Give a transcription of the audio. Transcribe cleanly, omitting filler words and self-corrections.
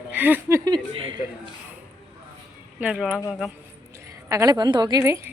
ನೋಡ್ರಿ, ಒಳಗೆ ಹೋಗಮ್. ಆಗಲೇ ಬಂದು ಹೋಗಿವಿ.